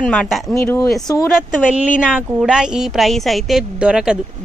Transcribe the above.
అనమాట. మీరు సూరత్ వెళ్ళినా కూడా ఈ ప్రైస్ అయితే దొరకదు.